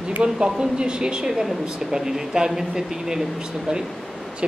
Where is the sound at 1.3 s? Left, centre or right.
Centre.